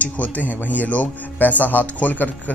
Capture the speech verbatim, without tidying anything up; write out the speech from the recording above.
होते हैं। वहीं ये लोग पैसा हाथ खोल कर।